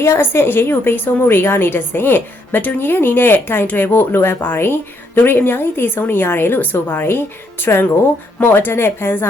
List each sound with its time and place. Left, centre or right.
0.0 s a woman's voice: left